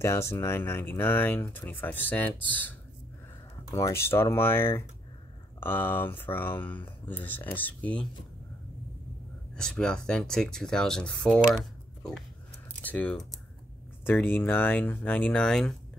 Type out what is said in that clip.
2009.99, 25 cents. Amar'e Stoudemire, from, what is this, SB? SB Authentic 2004 to $39.99.